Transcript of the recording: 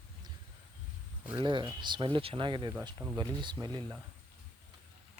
ಒಳ್ಳೆ ಸ್ಮೆಲ್ಲು ಚೆನ್ನಾಗಿದೆ ಇದು, ಅಷ್ಟೊಂದು ಗಲೀಜು ಸ್ಮೆಲ್ ಇಲ್ಲ.